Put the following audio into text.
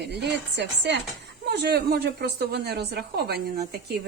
Лється все. Може, просто вони розраховані на такі.